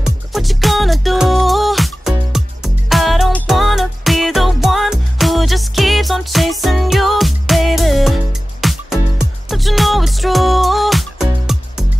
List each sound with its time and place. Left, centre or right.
0.0 s music: centre